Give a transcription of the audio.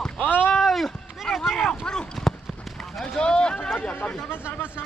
아 이거. 때려 때려 바로. 나이스. 까비야 까비.